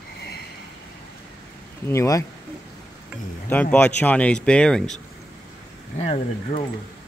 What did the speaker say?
Anyway, don't buy Chinese bearings. Now we're going to drill the